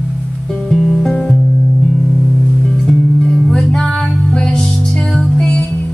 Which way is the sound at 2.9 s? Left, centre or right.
Centre.